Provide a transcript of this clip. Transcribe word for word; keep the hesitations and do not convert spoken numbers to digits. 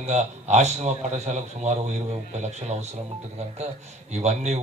ఆశ్రమ పాఠశాలకు సుమారు ఇరవై ముప్పై లక్షలు అవసరం ఉంటుంది కనుక ఇవన్నీ.